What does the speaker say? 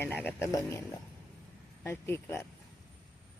അതിനകത്തെ ഭംഗിയുണ്ടോ? Multi colour.